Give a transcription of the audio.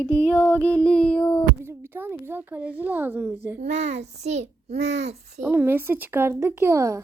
Gidiyor geliyor. Bize bir tane güzel kaleci lazım bize. Messi, Messi. Oğlum Messi çıkardık ya.